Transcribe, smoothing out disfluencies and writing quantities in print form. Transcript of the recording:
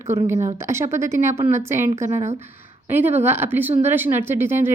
करून घेणार आहोत. अशा पद्धतीने आपण नथचं एंड करणार आहोत. आणि इथे बघा, आपली सुंदर अशी नथचं डिझाईन.